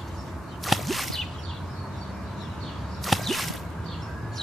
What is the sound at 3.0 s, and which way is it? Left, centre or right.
Whip, centre.